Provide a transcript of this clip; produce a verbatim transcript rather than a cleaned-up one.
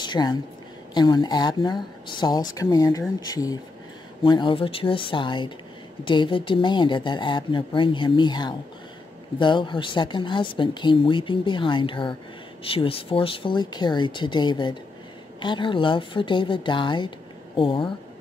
Strength, and when Abner, Saul's commander-in-chief, went over to his side, David demanded that Abner bring him Michal. Though her second husband came weeping behind her, she was forcefully carried to David. Had her love for David died, or